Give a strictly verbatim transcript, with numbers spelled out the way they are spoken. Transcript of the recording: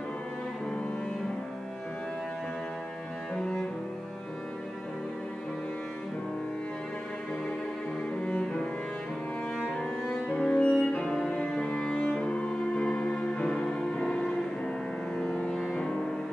(no speech)